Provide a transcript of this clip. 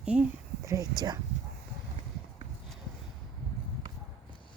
І третя.